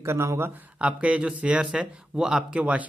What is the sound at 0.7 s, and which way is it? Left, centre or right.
Speech, right.